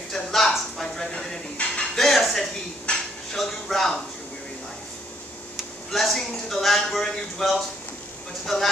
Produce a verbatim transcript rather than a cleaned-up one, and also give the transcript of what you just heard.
At last by dread divinities. There, said he, shall you round your weary life. Blessing to the land wherein you dwelt, but to the land.